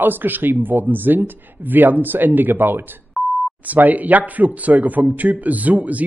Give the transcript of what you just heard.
Ausgeschrieben worden sind, werden zu Ende gebaut. Zwei Jagdflugzeuge vom Typ Su-27.